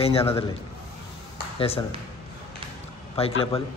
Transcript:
Change another leg. Yes అన్న. పైకి లేపాలి.